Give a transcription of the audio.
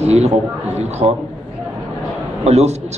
Hele rum, i hele kroppen. Og luften.